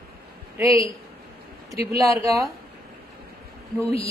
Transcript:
రేయ్ త్రిబులార్గా నువ్వు.